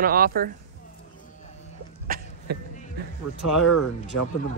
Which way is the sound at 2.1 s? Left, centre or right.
Right.